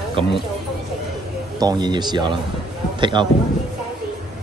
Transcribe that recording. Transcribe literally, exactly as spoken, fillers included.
咁當然要試下啦。Take out。